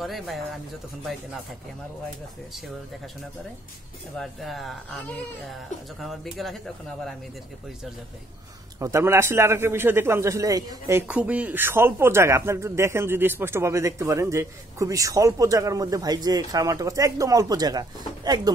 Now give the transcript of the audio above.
করে বা আমি যতক্ষণ বাড়িতে না থাকি, আমার ওয়াইফ আছে, সেও দেখাশোনা করে। এবার আমি যখন আমার বিকেল আসে তখন আবার আমি এদেরকে পরিচর্যা করি। তার মানে আসলে আর একটা বিষয় দেখলাম যে আসলে এই খুবই স্বল্প জায়গা, আপনারা একটু দেখেন যদি স্পষ্টভাবে দেখতে পারেন যে খুবই স্বল্প জায়গার মধ্যে ভাই যে খামারটা করছে, একদম অল্প জায়গা, একদম।